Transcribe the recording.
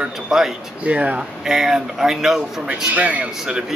To bite. Yeah. And I know from experience that if he